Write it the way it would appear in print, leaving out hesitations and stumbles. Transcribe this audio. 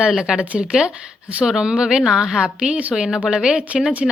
அதில் கிடச்சிருக்கு. ஸோ ரொம்பவே நான் ஹாப்பி. ஸோ என்னை போலவே சின்ன சின்ன.